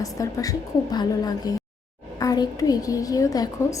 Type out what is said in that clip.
রাস্তার পাশে খুব ভালো লাগে। আর একটু এগিয়ে গিয়েও দেখো।